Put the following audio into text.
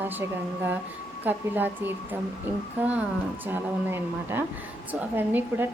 ఆకాశగంగా, కపిలా తీర్థం, ఇంకా చాలా ఉన్నాయన్నమాట. సో అవన్నీ కూడా.